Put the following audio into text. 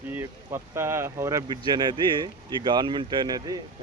ఈ కొత్త హౌరా బ్రిడ్జ్ అనేది ఈ గవర్నమెంట్ అనేది.